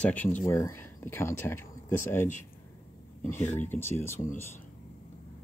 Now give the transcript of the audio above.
Sections where the contact, like this edge, and here you can see this one is.